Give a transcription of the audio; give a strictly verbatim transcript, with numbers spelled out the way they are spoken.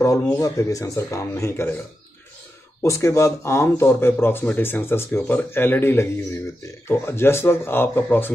Problem होगा, फिर भी सेंसर काम नहीं करेगा। उसके बाद आम तौर पे प्रॉक्सिमिटी सेंसर्स के ऊपर L E D लगी हुई होती है। तो जिस वक्त आपका प्रॉक्सिमिटी।